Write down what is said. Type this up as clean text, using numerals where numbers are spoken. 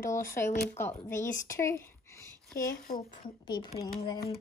And also we've got these two here. We'll be putting them.